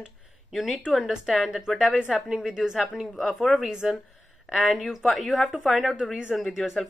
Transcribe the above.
You need to understand that whatever is happening with you is happening for a reason, and you have to find out the reason with yourself.